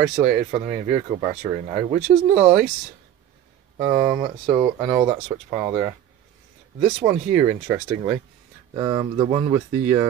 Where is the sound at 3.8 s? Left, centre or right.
Centre.